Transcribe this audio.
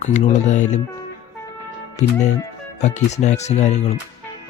കുക്കിങ്ങിനുള്ളതായാലും പിന്നെ ബാക്കി സ്നാക്സും കാര്യങ്ങളും.